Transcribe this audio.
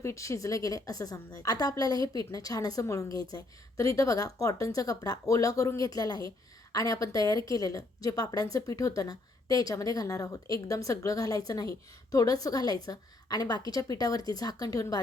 पीठ शिजलं गेले असं समजायचं. आता आपल्याला हे पीठ ना छान असं मळून घ्यायचं आहे. तर इथं बघा कॉटनचा कपडा ओला करून घेतलेला आहे आणि आपण तयार केलेलं जे पापडांचं पीठ होतं ना ते याच्यामध्ये घालणार आहोत. एकदम सगळं घालायचं नाही, थोडंच घालायचं आणि बाकीच्या पिठावरती झाकण ठेवून.